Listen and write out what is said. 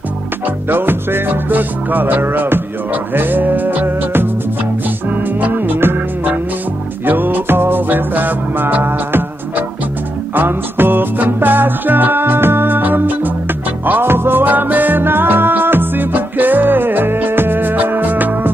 Don't change the color of your hair. You'll always have my unspoken passion, although I may not seem to care.